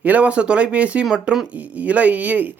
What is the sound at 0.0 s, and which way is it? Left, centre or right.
Speech, right.